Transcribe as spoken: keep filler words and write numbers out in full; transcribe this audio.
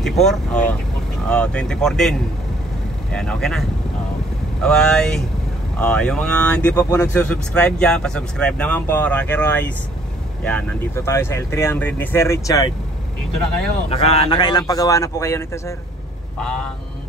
twenty-four? Oh, oh, twenty-four din. Yan, okay na. Oo. Bye-bye. Oh, yung mga hindi pa po nagsusubscribe dyan, pasubscribe naman po, Rocky Royce. Yan, nandito tayo sa L three hundred ni Sir Richard. Dito na kayo. Naka, nakailang pagawa na po kayo nito, sir? Pang